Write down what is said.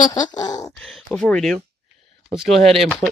Before we do, let's go ahead and put